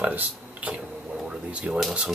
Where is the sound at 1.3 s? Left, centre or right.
Right.